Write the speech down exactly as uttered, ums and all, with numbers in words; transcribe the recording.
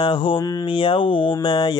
يوم.